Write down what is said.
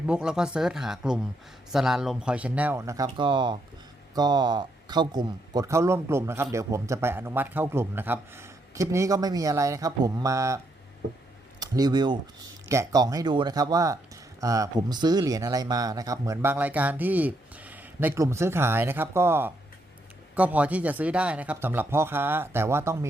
แล้วก็ search หากลุ่มสราญรมย์ Coin Channel นะครับก็เข้ากลุ่มกดเข้าร่วมกลุ่มนะครับ เดี๋ยวผมจะไปอนุมัติเข้ากลุ่มนะครับ คลิปนี้ก็ไม่มีอะไรนะครับ ผมมา รีวิวแกะกล่องให้ดูนะครับว่า ผมซื้อเหรียญอะไรมานะครับ เหมือนบางรายการที่ ในกลุ่มซื้อขายนะครับ ก็พอที่จะซื้อได้นะครับสำหรับพ่อค้าแต่ว่าต้องมี